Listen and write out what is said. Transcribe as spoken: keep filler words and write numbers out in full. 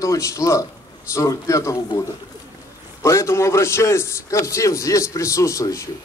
Числа сорок пятого года. Поэтому обращаюсь ко всем здесь присутствующим.